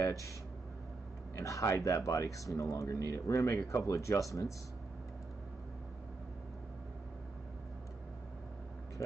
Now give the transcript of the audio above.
And hide that body because we no longer need it. We're going to make a couple adjustments.